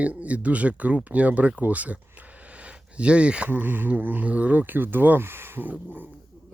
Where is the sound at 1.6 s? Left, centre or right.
Right.